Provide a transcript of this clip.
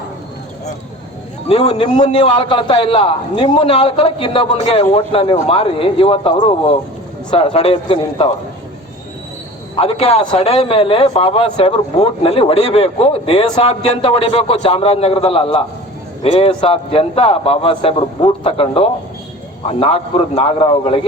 ನೀವು ನಿಮ್ಮನ್ನ ನೀವು ಆಳ್ಕೊಳ್ತಾ ಇಲ್ಲ, ನಿಮ್ಮನ್ನ ಆಳ್ಕೊಳಕ್ ಇನ್ನೊಬ್ಬನಿಗೆ ಓಟ್ನ ನೀವು ಮಾರಿ ಇವತ್ತು ಅವರು ಸಡೆ ಎತ್ಕೊಂಡು ನಿಂತವ್ರು. ಅದಕ್ಕೆ ಆ ಸಡೆ ಮೇಲೆ ಬಾಬಾ ಸಾಹೇಬ್ರು ಬೂಟ್ನಲ್ಲಿ ಹೊಡಿಬೇಕು, ದೇಶಾದ್ಯಂತ ಹೊಡಿಬೇಕು, ಚಾಮರಾಜನಗರದಲ್ಲ ಅಲ್ಲ, ದೇಶಾದ್ಯಂತ ಬಾಬಾ ಸಾಹೇಬ್ರು ಬೂಟ್ ತಕೊಂಡು ಆ ನಾಗ್ಪುರದ ನಾಗರಾವುಗಳಿಗೆ.